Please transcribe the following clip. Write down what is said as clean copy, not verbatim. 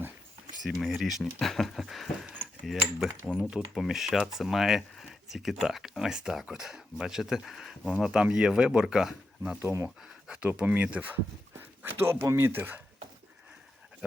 Всі ми грішні. Якби воно тут поміщатися має тільки так. Ось так от. Бачите, воно там є виборка на тому, хто помітив. Хто помітив?